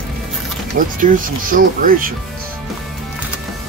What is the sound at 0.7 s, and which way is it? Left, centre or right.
Speech, right.